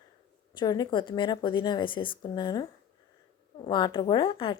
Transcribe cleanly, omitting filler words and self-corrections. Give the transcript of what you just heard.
చూడండి, కొత్తిమీర పుదీనా వేసేసుకున్నాను. వాటర్ కూడా యాడ్.